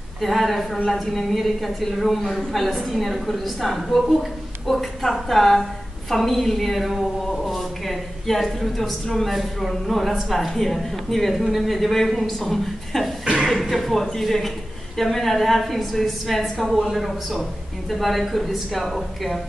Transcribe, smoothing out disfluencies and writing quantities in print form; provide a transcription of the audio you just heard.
Det här är från Latinamerika till romer och palestinier och Kurdistan. Och tata familjer och Gertrud Strömmer från norra Sverige. Ni vet, hon är med. Det var ju hon som tänkte på direkt. Jag menar, det här finns i svenska hålor också. Inte bara i kurdiska och.